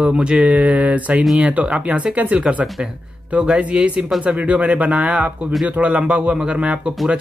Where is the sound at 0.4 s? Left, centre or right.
Right.